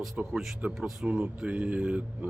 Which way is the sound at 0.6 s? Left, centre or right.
Right.